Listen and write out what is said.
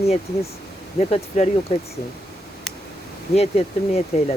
Niyetiniz negatifleri yok etsin. Niyet ettim, niyet eyledim.